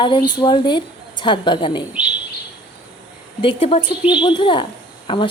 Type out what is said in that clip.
Gardens ওয়ার্ল্ডের ছাদ বাগানে। দেখতে পাচ্ছ প্রিয় বন্ধুরা, আমার